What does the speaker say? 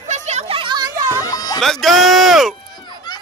Let's go!